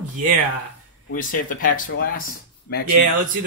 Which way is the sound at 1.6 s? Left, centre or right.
Left.